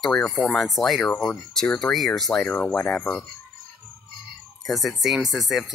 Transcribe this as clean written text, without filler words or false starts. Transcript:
3 or 4 months later or 2 or 3 years later or whatever. Because it seems as if,